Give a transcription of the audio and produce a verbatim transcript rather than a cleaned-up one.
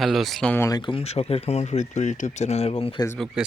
Hello, আসসালামু আলাইকুম। শখের খামার ফরিদপুর ইউটিউব চ্যানেল এবং ফেসবুক পেজ।